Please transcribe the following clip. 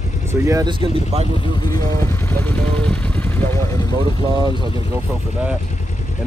So yeah, this is gonna be the bike review video. Let me know if y'all want any motor vlogs. I'll get a GoPro for that. And